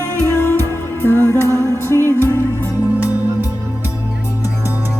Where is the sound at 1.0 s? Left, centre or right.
Left.